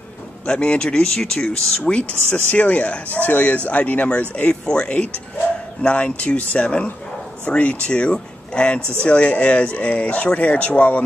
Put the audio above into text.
Let me introduce you to Sweet Cecilia. Cecilia's ID number is A4892732, and Cecilia is a short-haired Chihuahua.